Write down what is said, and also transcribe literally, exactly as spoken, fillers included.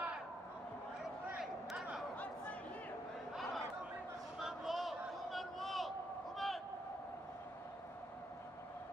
Two man wall, two man wall, two man.